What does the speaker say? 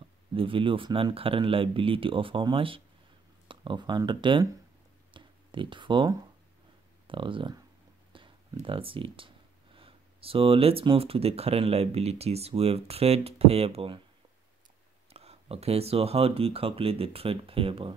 The value of non-current liability of how much? Of 134,000. That's it. So let's move to the current liabilities. We have trade payable. Okay, so how do we calculate the trade payable?